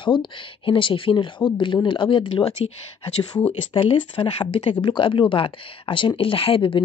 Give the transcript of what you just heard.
الحوض هنا شايفين الحوض باللون الأبيض، دلوقتي هتشوفوه استانلس، فأنا حبيت أجيب لكم قبل وبعد عشان اللي حابب.